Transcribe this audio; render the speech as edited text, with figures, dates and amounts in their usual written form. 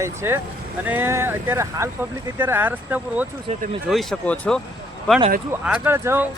છે. અને અત્યારે હાલ પબ્લિક અત્યારે આ રસ્તા પર ઓછું છે, તમે જોઈ શકો છો. પણ હજુ આગળ જાઓ.